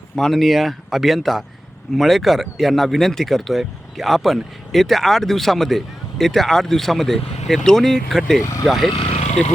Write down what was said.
माननीय अभियंता मळेकर यांना विनंती करतो आहे की आपण येत्या 8 दिवसामध्ये हे दोन्ही खड्डे जे आहेत ते.